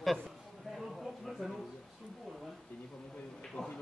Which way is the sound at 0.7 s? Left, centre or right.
Centre.